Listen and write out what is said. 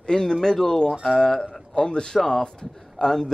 In the middle, on the shaft, and